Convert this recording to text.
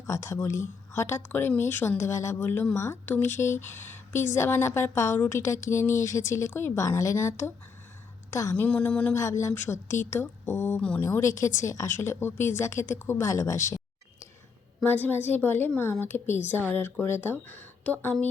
কথা বলি। হঠাৎ করে মেয়ে সন্ধেবেলা বলল, মা তুমি সেই পিৎজা বানাবার পাউরুটিটা কিনে নিয়ে এসেছিলে, কই বানালে না তো? তা আমি মনে মনে ভাবলাম সত্যিই তো ও মনেও রেখেছে। আসলে ও পিৎজা খেতে খুব ভালোবাসে। মাঝে মাঝেই বলে, মা আমাকে পিৎজা অর্ডার করে দাও। তো আমি।